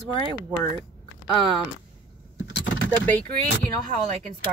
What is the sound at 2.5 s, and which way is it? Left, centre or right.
Keys jangling, left.